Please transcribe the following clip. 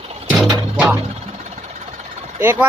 વાહ, એકવાર.